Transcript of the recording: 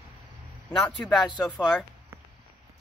Not too bad so far.